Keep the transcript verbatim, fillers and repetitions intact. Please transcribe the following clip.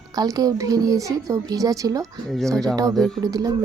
কালকে ধুয়ে দিয়েছি, তো ভেজা ছিল, এই জমিটা আমাদের। সোয়েটারটাও বের করে দিলাম।